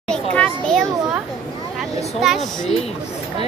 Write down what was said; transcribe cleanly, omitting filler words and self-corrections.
Tem cabelo, ó. Cabelo tá É só uma chique. Vez, né?